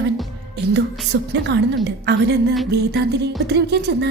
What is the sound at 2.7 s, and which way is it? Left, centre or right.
Music, right.